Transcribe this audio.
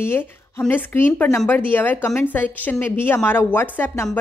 लिए हमने स्क्रीन पर नंबर दिया हुआ है, कमेंट सेक्शन में भी हमारा व्हाट्सएप नंबर।